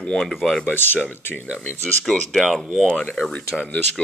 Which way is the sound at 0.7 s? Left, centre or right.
Left.